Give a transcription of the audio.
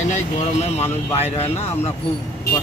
নাই, গরমে মানুষ বাইর হয় না, আমরা খুব।